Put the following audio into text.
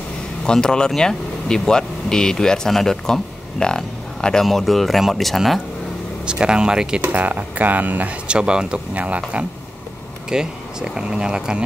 Kontrolernya dibuat di dwiarsana.com dan ada modul remote di sana. Sekarang mari kita akan coba untuk nyalakan. Oke, saya akan menyalakannya.